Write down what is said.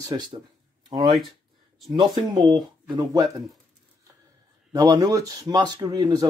System. All right, it's nothing more than a weapon. Now I know it's masquerading as a